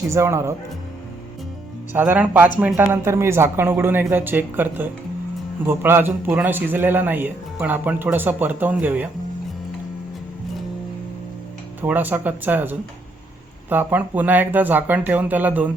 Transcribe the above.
शिजवणार आहोत. साधारण 5 मिनिटानंतर मी झाकण उघडून एकदा चेक करतोय. भोपळा अजून पूर्ण शिजलेला नाही आहे, पण आपण थोडासा परतवून घेऊया. थोडासा कच्चा आहे अजून. तर आपण पुन्हा एकदा झाकण ठेवून त्याला 2